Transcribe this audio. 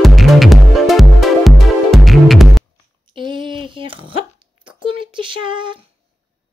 Et hop, coucou mes petits chats.